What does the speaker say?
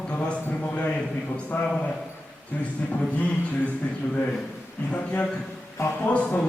До нас примовляє в тих обставинах, через ті події, через тих людей. І так як апостол